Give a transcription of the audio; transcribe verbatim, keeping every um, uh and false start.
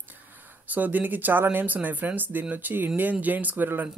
So దీనికి చాలా names ఉన్నాయి ఫ్రెండ్స్. దీన్ని వచ్చి Indian giant squirrel.